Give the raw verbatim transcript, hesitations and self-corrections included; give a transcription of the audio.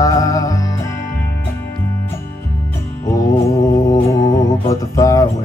Oh, but the fire.